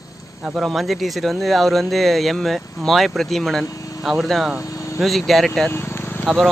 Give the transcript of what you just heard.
அப்புறம் மஞ்சள் டிஷர்ட் வந்து அவர் வந்து எம் மாய பிரதீமனன், அவர் தான் மியூசிக் டைரக்டர். அப்புறம்.